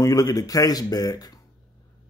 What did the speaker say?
When you look at the case back,